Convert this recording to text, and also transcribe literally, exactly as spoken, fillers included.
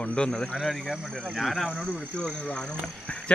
കൊണ്ടുവന്നത്. ഞാൻ അവനോട് വിളിച്ചു പറഞ്ഞു.